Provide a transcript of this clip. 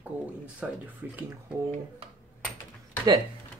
Go inside the freaking hole. There.